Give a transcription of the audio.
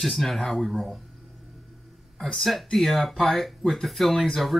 Just not how we roll. I've set the pie with the fillings over.